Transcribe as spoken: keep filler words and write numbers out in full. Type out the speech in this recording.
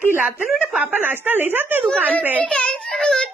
खिलाते ना बेटा, पापा नाश्ता ले जाते हैं दुकान पे।